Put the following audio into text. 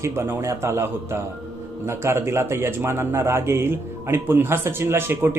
बनवण्यात आला होता. नकार दिला तर यजमानांना राग येईल आणि पुन्हा सचिनला शेकोटी.